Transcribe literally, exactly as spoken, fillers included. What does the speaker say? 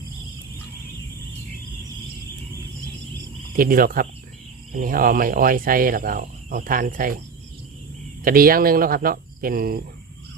ติดดีหรอกครับ อันนี้เอาไม้อ้อยใส่แล้วก็เอาเอาถ่านใส่ ก็ดีอย่างหนึ่งเนาะครับเนาะเป็น